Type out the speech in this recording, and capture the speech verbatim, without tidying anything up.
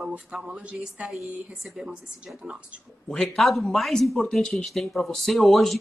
O oftalmologista e recebemos esse diagnóstico. O recado mais importante que a gente tem para você hoje.